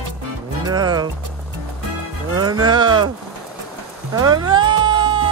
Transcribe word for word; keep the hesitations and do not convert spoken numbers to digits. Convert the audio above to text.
Oh no. Oh no. Oh no!